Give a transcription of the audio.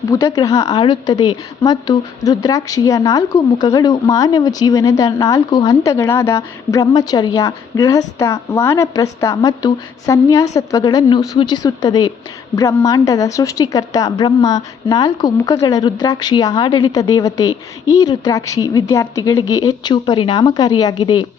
ಬುಧಗ್ರಹ ಆಳುತ್ತದೆ ಮತ್ತು ರುದ್ರಾಕ್ಷಿಯ ನಾಲ್ಕು ಮುಖಗಳು ಮಾನವ ಜೀವನದ ನಾಲ್ಕು ಹಂತಗಳಾದ ಬ್ರಹ್ಮಚರ್ಯ, ಗೃಹಸ್ಥ, ವಾನಪ್ರಸ್ಥ ಮತ್ತು ಸನ್ಯಾಸತ್ವಗಳನ್ನು ಸೂಚಿಸುತ್ತದೆ. ಬ್ರಹ್ಮಾಂಡದ ಸೃಷ್ಟಿಕರ್ತ ಬ್ರಹ್ಮ ನಾಲ್ಕು ಮುಖಗಳ ರುದ್ರಾಕ್ಷಿಯ ಆಡಳಿತ ದೇವತೆ. ಈ ರುದ್ರಾಕ್ಷಿ ವಿದ್ಯಾರ್ಥಿಗಳಿಗೆ ಹೆಚ್ಚು ಪರಿಣಾಮಕಾರಿಯಾಗಿದೆ.